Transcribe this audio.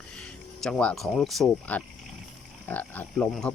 จังหวะของลูกสูบอัดลมเข้า